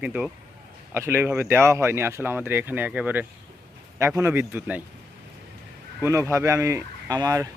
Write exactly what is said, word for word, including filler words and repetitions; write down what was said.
কিন্তু আসলে এইভাবে দেওয়া হয়নি। আসলে আমাদের এখানে একেবারে এখনও বিদ্যুৎ নাই কোনোভাবে। আমি আমার।